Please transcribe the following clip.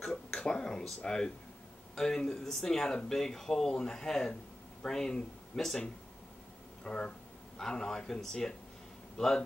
Clowns. I mean, this thing had a big hole in the head, brain missing, or I don't know, I couldn't see it. Blood.